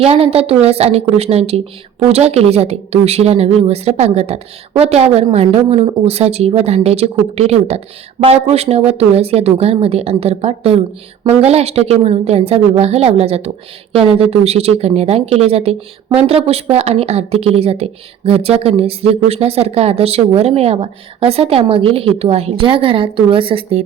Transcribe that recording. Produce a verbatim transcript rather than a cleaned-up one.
यानंतर तुळस आणि कृष्णांची पूजा केली जाते. तुळशीला नवीन वस्त्र पांघरतात व त्यावर मांडव म्हणून ऊसाची व धांड्याची खोपटी ठेवतात. बाळकृष्ण व तुळस या दोघांमध्ये अंतरपाट धरून मंगलाष्टके म्हणून त्यांचा विवाह लावला जातो. यानंतर तुळशीचे कन्यादान केले जाते. मंत्रपुष्प आणि आरती केली जाते. घरच्या कन्येस श्रीकृष्णासारखा आदर्श वर मिळावा असा त्यामागील हेतू आहे. ज्या घरात तुळस असते.